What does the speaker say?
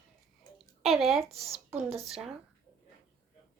Evet, bunda sıra.